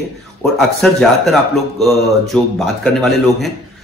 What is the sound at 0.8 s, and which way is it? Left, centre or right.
Speech, centre.